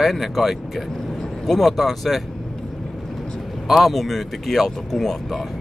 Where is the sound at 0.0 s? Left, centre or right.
Centre.